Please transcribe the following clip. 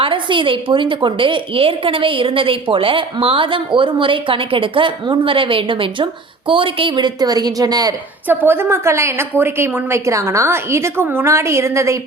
அரசு இதை புரிந்து கொண்டு ஏற்கனவே இருந்ததைப் போல மாதம் ஒரு முறை கணக்கெடுக்க முன்வர வேண்டும் என்றும் கோரிக்கை விடுத்து வருகின்றனர். ஸோ பொதுமக்கள்லாம் என்ன கோரிக்கை முன்வைக்கிறாங்கன்னா, இதுக்கு முன்னாடி இருந்ததை